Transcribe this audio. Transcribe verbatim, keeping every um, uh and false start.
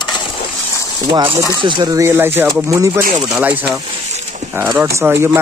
उहाँहरूले विशेष गरेर यसलाई चाहिँ अब मुनि पनि अब ढलाइ छ, रड छ यो।